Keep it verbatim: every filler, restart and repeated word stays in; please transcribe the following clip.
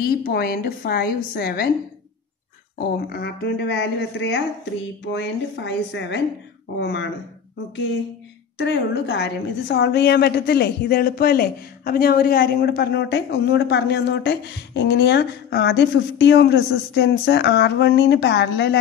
Point five seven ohm. R ടുവിന്റെ value എത്രയാ? Three point five seven ohm ആണ്. Okay, ഇത്രയേ ഉള്ളൂ കാര്യം. ഇത് സോൾവ് ചെയ്യാൻ പറ്റത്തില്ലേ? ഇത് എളുപ്പമല്ലേ? അപ്പം ഞാൻ ഒരു കാര്യം കൂടെ പറഞ്ഞോട്ടെ, ഒന്നുകൂടെ പറഞ്ഞു തന്നോട്ടെ. എങ്ങനെയാ? ആദ്യം fifty ohm resistance R വണ്ണിന് പാരലൽ.